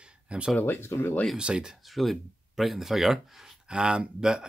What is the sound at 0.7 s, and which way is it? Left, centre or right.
Speech, left.